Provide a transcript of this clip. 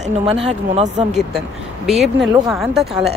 انه منهج منظم جدا، بيبني اللغة عندك على.